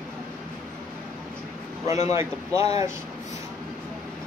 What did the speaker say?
Running like the Flash.